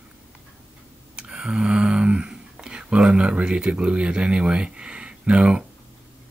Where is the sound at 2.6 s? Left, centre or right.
Centre.